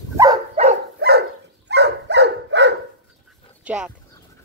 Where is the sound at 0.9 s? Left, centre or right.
Right.